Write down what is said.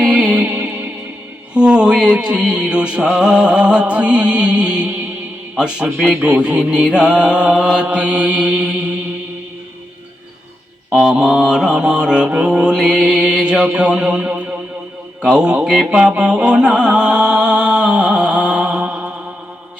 হয়ে চির সাথী আসবে গহিনী রাতি। আমার আমার বলে যখন কাউকে পাবো না।